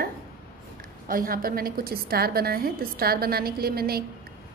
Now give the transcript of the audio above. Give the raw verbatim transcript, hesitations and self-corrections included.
और यहाँ पर मैंने कुछ स्टार बनाए हैं। तो स्टार बनाने के लिए मैंने एक।